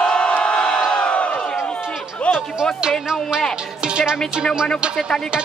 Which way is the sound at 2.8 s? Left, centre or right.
Right.